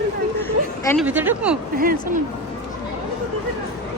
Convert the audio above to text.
Any ভিতরে ঢুকবো? হ্যাঁ, চলুন।